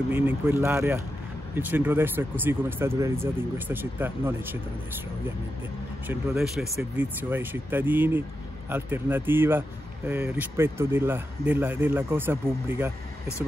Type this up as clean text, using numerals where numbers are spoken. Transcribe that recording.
In quell'area il centrodestra è così come è stato realizzato in questa città, non è centrodestra ovviamente. Il centrodestra è servizio ai cittadini, alternativa, rispetto della cosa pubblica e soprattutto.